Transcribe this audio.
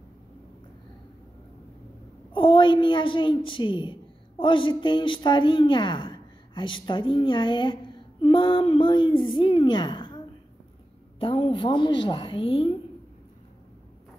Oi, minha gente! Hoje tem historinha. A historinha é Mamãezinha. Então, vamos lá, hein?